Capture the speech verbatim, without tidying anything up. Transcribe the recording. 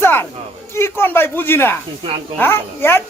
Sir কি কোন ভাই বুঝি না। হ্যাঁ, এক।